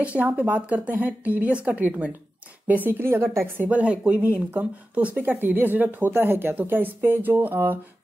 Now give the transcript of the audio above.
Next यहाँ पे बात करते हैं टीडीएस का ट्रीटमेंट। बेसिकली अगर टैक्सेबल है कोई भी इनकम तो उस पर क्या टीडीएस डिडक्ट होता है क्या, तो क्या इस पे जो